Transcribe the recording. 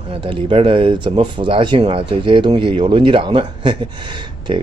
在里边的怎么复杂性啊，这些东西有轮机长的，这。